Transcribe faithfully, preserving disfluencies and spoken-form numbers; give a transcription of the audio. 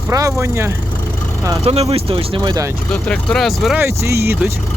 Правлення. А, то не виставочний майданчик, то трактора збираються і їдуть.